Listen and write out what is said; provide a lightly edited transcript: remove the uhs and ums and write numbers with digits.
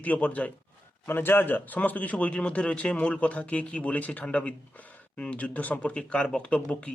দ্বিতীয় পর্যায়, মানে যা যা সমস্ত কিছু বইটির মধ্যে রয়েছে। মূল কথা, কে কি বলেছে ঠান্ডা যুদ্ধ সম্পর্কে, কার বক্তব্য কি।